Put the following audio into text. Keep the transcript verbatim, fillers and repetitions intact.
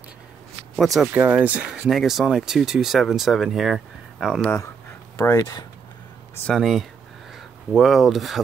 What's up, guys? Negasonic two two seven seven here, out in the bright, sunny world of